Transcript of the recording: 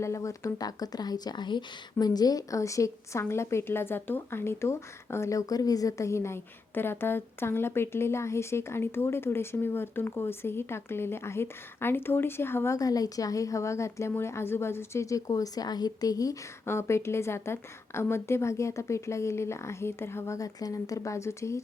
वरतून टाकत राहायचे आहे, म्हणजे शेक चांगला पेटला जातो आणि तो लवकर विझतही नाही. तर आता चांगला पेटलेला आहे शेक आणि थोडे थोडेसे मी वरतून कोळसेही टाकलेले आहेत आणि थोडीशी हवा घालायची आहे. हवा घातल्यामुळे आजूबाजूचे जे कोळसे आहेत तेही पेटले जातात. मध्यभागी आता पेटला गेलेला आहे, तर हवा घातल्यानंतर बाजूचेही.